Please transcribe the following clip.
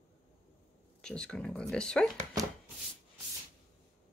Just gonna go this way.